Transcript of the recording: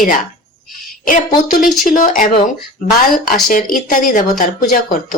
এরা পৌত্তলিক ছিল এবং বাল, আশের ইত্যাদি দেবতার পূজা করত।